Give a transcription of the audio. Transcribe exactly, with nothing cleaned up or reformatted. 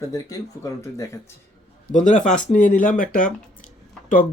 আপনাদেরকে উপকরণটি দেখাচ্ছি। বন্ধুরা, ফার্স্ট নিয়ে নিলাম একটা টক।